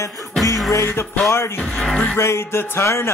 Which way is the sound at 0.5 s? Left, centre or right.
Left.